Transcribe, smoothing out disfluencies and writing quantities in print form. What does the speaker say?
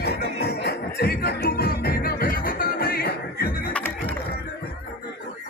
చీకట్లు మాపిన వెలుగుతానై.